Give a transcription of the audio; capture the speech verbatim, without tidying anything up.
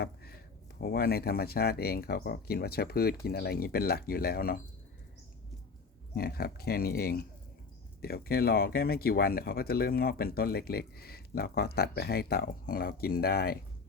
เพราะว่าในธรรมชาติเองเขาก็กินวัชพืชกินอะไรอย่างนี้เป็นหลักอยู่แล้วเนาะ เนี่ยครับแค่นี้เอง เดี๋ยวแค่รอแค่ไม่กี่วันเดี๋ยวเขาก็จะเริ่มงอกเป็นต้นเล็กๆ แล้วก็ตัดไปให้เต่าของเรากินได้